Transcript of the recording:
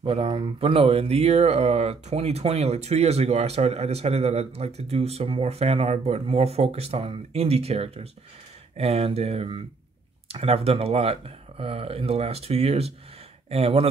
But no, in the year 2020, like 2 years ago, I decided that I'd like to do some more fan art, but more focused on indie characters, and I've done a lot in the last 2 years. And one of